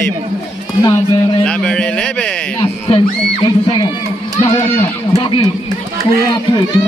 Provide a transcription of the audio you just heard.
Number Number 11. Last 10, 8 seconds. Nakuha nila. Waki. Waki.